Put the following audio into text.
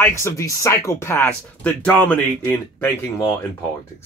Likes of these psychopaths that dominate in banking law and politics.